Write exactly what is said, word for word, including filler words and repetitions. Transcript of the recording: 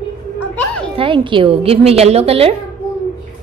Obey. Thank you. Give me yellow color.